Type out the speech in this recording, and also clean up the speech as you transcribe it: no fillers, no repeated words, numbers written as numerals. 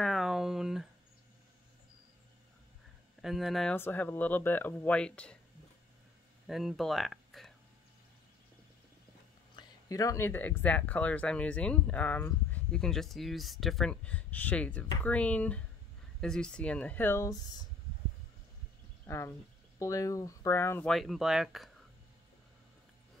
Brown. And then I also have a little bit of white and black. You don't need the exact colors I'm using. You can just use different shades of green, as you see in the hills. Blue, brown, white, and black.